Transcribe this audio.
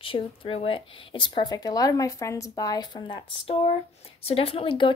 chewed through it. It's perfect. A lot of my friends buy from that store, so definitely go